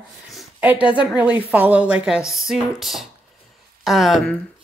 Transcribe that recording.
It doesn't really follow like a suit.